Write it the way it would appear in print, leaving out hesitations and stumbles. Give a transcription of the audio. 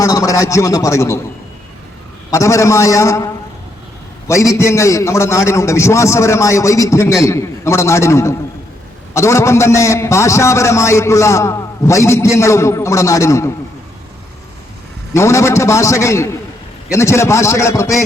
നമ്മുടെ രാജ്യമെന്ന് പറയുന്നത്. മതപരമായ വൈവിധ്യങ്ങൾ നമ്മുടെ നാടിനുണ്ട്, വിശ്വാസപരമായ വൈവിധ്യങ്ങൾ നമ്മുടെ നാടിനുണ്ട്. അതോടൊപ്പം തന്നെ ഭാഷാപരമായിട്ടുള്ള വൈവിധ്യങ്ങളും നമ്മുടെ നാടിനുണ്ട്. ന്യൂനപക്ഷ ഭാഷകൾ എന്ന ചില ഭാഷകളെ പ്രത്യേക